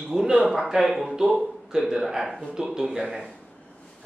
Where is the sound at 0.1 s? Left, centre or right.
Centre.